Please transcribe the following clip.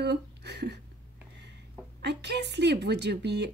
I can't sleep. Would you be